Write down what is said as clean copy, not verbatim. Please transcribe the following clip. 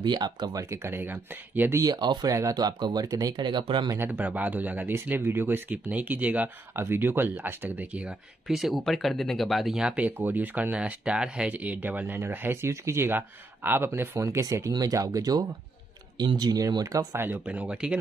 भी आपका वर्क करेगा। यदि ये ऑफ रहेगा तो आपका वर्क नहीं करेगा, पूरा मेहनत बर्बाद हो जाएगा। तो इसलिए वीडियो को स्किप नहीं कीजिएगा और वीडियो को लास्ट तक देखिएगा। फिर से ऊपर कर देने के बाद यहाँ पे एक कोड यूज करना है, *#899 और हैश यूज कीजिएगा। आप अपने फ़ोन के सेटिंग में जाओगे, जो इंजीनियर मोड का फाइल ओपन होगा, ठीक है ना।